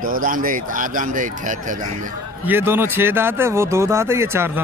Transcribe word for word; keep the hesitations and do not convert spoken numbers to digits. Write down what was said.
दो दांत है, चार दांत है, छह छह दांत है। ये दोनों छह दांत है, वो दो दांत है, ये चार दांत।